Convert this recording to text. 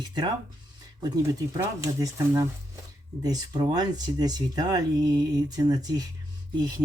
Трав. От нібито і правда, десь там десь в Провансі, десь в Італії, і це на цих їхніх.